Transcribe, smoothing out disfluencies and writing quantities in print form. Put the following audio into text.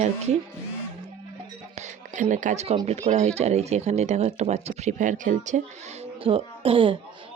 আর কি। এখানে কাজ কমপ্লিট করা হয়েছে। আর এই যে এখানে দেখো একটা বাচ্চা ফ্রি ফায়ার খেলছে। তো।